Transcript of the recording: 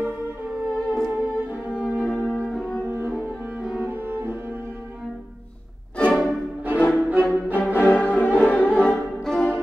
(no speech)